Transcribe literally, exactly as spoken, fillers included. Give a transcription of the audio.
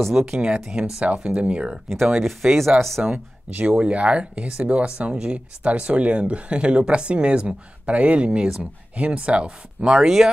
Looking at himself in the mirror. Então ele fez a ação de olhar e recebeu a ação de estar se olhando. Ele olhou para si mesmo, para ele mesmo, himself. Maria.